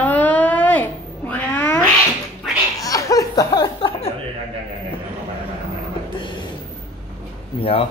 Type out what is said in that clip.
เอ้ยเหมียว ตาย เดี๋ยวยัง เอาใหม่เอาใหม่เอาใหม่เอาใหม่ เหมียว